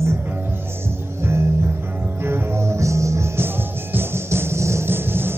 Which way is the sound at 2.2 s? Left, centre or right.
Right.